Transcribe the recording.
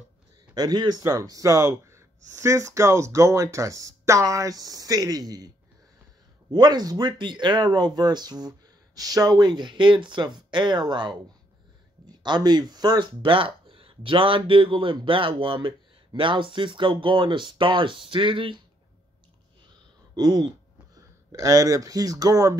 And here's some. So, Cisco's going to Star City. What is with the Arrowverse showing hints of Arrow? I mean, first John Diggle and Batwoman. Now Cisco going to Star City? Ooh. And if he's going